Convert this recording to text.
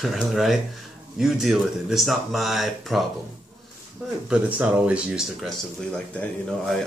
Right? You deal with it. It's not my problem. But it's not always used aggressively like that. You know, I